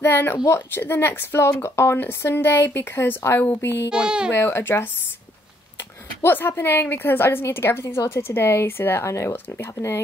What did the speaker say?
Then watch the next vlog on Sunday because I will address what's happening, because I just need to get everything sorted today so that I know what's going to be happening.